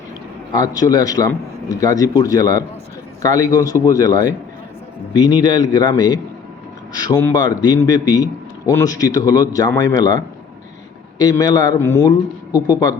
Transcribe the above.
আজ চলে আসলাম গাজীপুর জেলার কালীগঞ্জ উপজেলায় বিনিরাইল গ্রামে। সোমবার দিনব্যাপী অনুষ্ঠিত হলো জামাই মেলা। এই মেলার মূল উপপাদ্য।